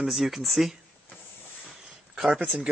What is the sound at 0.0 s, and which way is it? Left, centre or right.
Speech, centre.